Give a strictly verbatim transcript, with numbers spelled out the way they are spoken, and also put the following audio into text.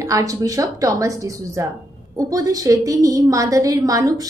Archbishop Thomas D'Souza. উপদেশে তিনি মাদারের মানব।